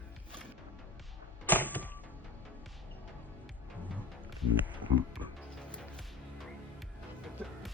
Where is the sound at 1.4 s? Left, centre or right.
Left.